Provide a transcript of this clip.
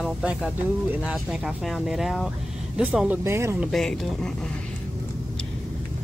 I don't think I do, and I think I found that out. This don't look bad on the back, though.